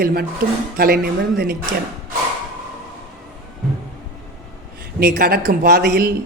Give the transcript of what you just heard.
மட்டும் தலை நிமிர்ந்து நிற்கணும். நீ கடக்கும் பாதையில்.